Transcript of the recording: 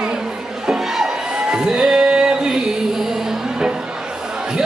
Very end.